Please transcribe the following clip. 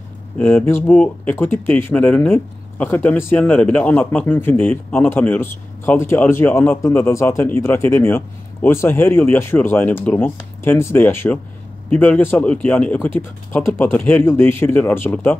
Biz bu ekotip değişmelerini akademisyenlere bile anlatmak mümkün değil. Anlatamıyoruz. Kaldı ki arıcıya anlattığında da zaten idrak edemiyor. Oysa her yıl yaşıyoruz aynı durumu. Kendisi de yaşıyor. Bir bölgesel ırk yani ekotip patır patır her yıl değişebilir arıcılıkta.